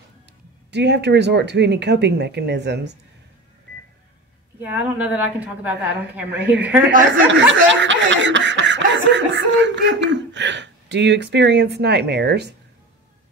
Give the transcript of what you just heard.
Do you have to resort to any coping mechanisms? Yeah, I don't know that I can talk about that on camera either. I said the same thing. I said the same thing. Do you experience nightmares?